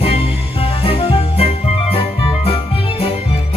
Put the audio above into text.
(no speech)